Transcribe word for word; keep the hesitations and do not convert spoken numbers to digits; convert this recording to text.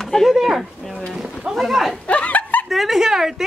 Oh, there they are. Oh my god. There they are.